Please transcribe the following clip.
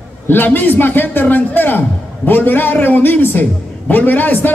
La misma gente ranchera volverá a reunirse, volverá a estar.